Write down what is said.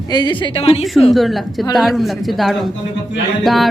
এই যে সেটা খুব সুন্দর লাগছে, দারুণ লাগছে, দারুণ। দারুণ।